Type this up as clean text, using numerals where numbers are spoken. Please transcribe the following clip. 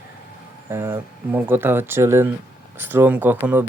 মূল কথা হচ্ছে হলেন শ্রম কখনো।